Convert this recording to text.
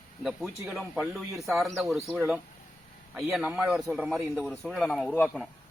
இந்த பூச்சிகளும் பல்லுயிர் சார்ந்த ஒரு சூழலும் ஐயா நம்மாழ்வார் சொல்ற மாதிரி இந்த ஒரு சூழலை நம்ம உருவாக்கணும்.